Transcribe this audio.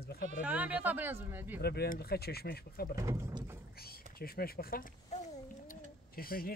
بخه، برا. شما بیا تا برنج بمه، بیا. برا برنج بخه، چشمش بخه، برا. چشمش بخه. چشمش.